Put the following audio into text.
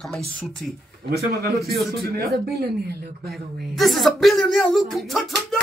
Kama hii suti. Umesema Kanoti hiyo suti ni ya? It's a billionaire look, by the way. This is a billionaire look, mtoto.